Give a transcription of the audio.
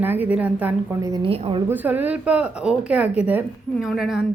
ಚೆನ್ನಾಗಿದ್ದೀರಾ ಅಂತ ಅಂದ್ಕೊಂಡಿದ್ದೀನಿ. ಅವಳಿಗೂ ಸ್ವಲ್ಪ ಓಕೆ ಆಗಿದೆ, ನೋಡೋಣ.